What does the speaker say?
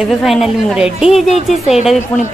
ଏବେ ଫାଇନାଲି ମୁଁ ରେଡ଼ି ହେଇଯାଇଛି, ସେଇଟା ବି ପୁଣି।